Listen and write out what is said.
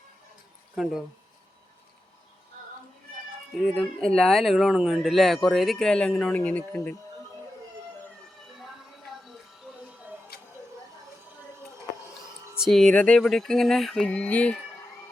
കണ്ടോ, ഒരുവിധം എല്ലാ ഇലകളും ഉണങ്ങുന്നുണ്ട് അല്ലേ? കുറേ ദിക്കിലെല്ലാം ഇങ്ങനെ ഉണങ്ങി നിൽക്കുന്നുണ്ട്. ചീരത ഇവിടേക്ക് ഇങ്ങനെ വലിയ.